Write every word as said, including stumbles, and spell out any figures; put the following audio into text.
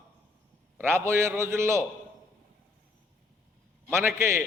రాబోయే రోజుల్లో మనకి.